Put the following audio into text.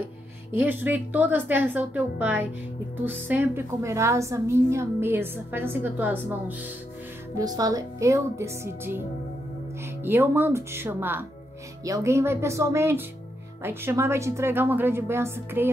E restituirei todas as terras ao teu pai, e tu sempre comerás a minha mesa. Faz assim com as tuas mãos. Deus fala, eu decidi. E eu mando te chamar. E alguém vai pessoalmente, vai te chamar, vai te entregar uma grande bênção. Creia.